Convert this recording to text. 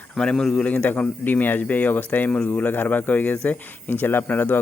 আমার এই মুরগিগুলো কিন্তু এখন ডিমে আসবে। এই অবস্থায় এই মুরগিগুলো ঘাড় বাঁকা হয়ে গেছে। ইনশাল্লাহ আপনারা দোয়া।